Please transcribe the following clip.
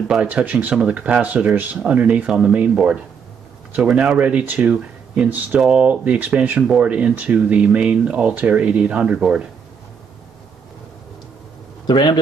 By touching some of the capacitors underneath on the main board. So we're now ready to install the expansion board into the main Altair 8800 board. The RAM